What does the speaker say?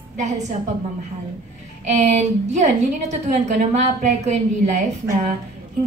Dahil sa pagmamahal. And yun yung natutunan ko na ma-apply ko in real life na hindi.